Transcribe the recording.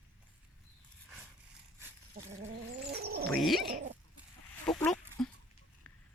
หวี ปุ๊กลุก